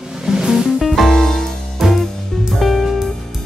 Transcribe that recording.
(no speech)